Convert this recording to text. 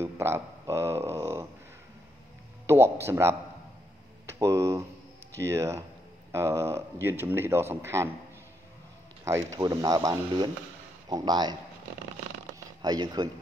ប្រើទ័ពសម្រាប់ធ្វើជាយានជំនិះដ៏សំខាន់ ហើយធ្វើដំណើរបានលឿនផងដែរ។ ហើយយើងឃើញ។